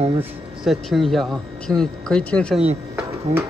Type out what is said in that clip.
我们再听一下啊，可以听声音。我们。